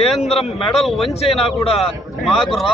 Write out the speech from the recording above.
కేంద్రం మెడలు వంచైనా కూడా మాకు.